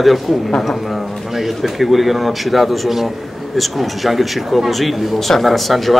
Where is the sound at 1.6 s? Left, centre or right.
Centre.